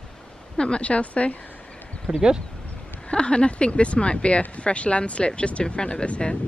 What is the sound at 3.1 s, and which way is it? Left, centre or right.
Speech, left.